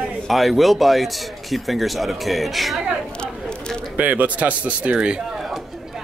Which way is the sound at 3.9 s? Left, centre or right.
Right.